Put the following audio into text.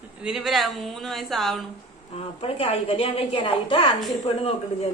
ഇതിനിപ്പോ 3 വയസ്സാവണു. അപ്പോഴൊക്കെ ആയി കല്യാണം കഴിക്കാനായിട്ടാ എനിക്കൊരു പെണ്ണ് നോക്കുന്നുണ്ട് ഞാൻ.